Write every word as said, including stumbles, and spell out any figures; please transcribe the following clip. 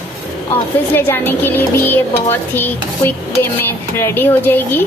Office ले जाने के लिए भी ये बहुत ही क्विक वे में रेडी हो जाएगी।